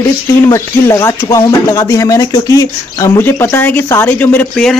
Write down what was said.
3 मटकी लगा चुका हूं मैं, लगा दी है मैंने, क्योंकि मुझे पता है कि सारे जो मेरे पेड़